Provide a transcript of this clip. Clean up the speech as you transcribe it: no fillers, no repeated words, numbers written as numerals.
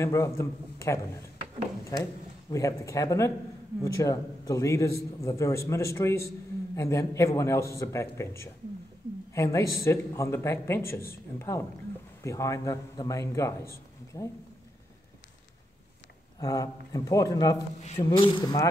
Member of the cabinet. Okay, we have the cabinet, which are the leaders of the various ministries, and then everyone else is a backbencher. And they sit on the backbenches in Parliament, behind the main guys. Okay? Important enough to move the